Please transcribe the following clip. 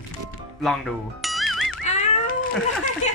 ลองดู อ้าว